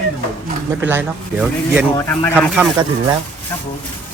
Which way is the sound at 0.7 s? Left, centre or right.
Centre.